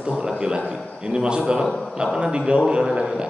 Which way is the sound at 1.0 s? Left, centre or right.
Centre.